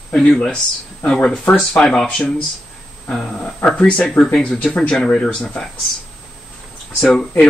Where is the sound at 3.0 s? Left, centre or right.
Left.